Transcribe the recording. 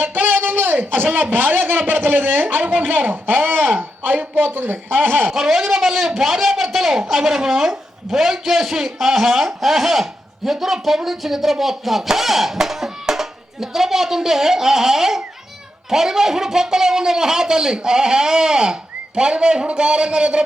ఎక్కడ ఏదుంది? అసలు నా భార్య కనపడతలేదే అనుకుంటున్నారు. అయిపోతుంది. ఆహా. ఒక రోజున మళ్ళీ భార్యాభర్తలు అవునవును. భోజనం చేసి ఆహా ఆహా. ఇద్దరు పబలించి నిద్రపోతున్నారు. నిద్రపోతుంటే ఆహా. పరమేశ్వరుడు పక్కలో ఉంది మహాతల్లి. ఆహా. పరమేశ్వరుడు గారంగా నిద్ర.